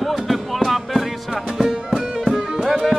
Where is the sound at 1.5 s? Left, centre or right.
Centre.